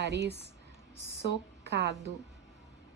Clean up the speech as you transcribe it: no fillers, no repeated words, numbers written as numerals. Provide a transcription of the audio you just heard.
Nariz socado.